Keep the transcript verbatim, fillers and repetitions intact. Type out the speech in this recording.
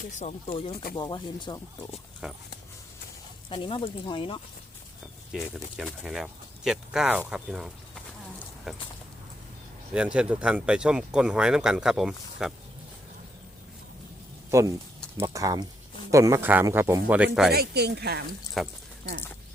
คือสองตัวอยู่มันก็บอกว่าเห็นสองตัว ครับ อันนี้มาเบิ่งที่หอยเนาะ ครับเจก็ได้เขียนให้แล้วเจ็ดเก้าครับพี่น้องครับเรียนเชิญทุกท่านไปชมก้นหอยน้ำกันครับผมครับ ต้นมะขาม ต้นมะขามครับผมบ่ได้ไกล คนจะได้เก่งขาม ครับ ค่ะ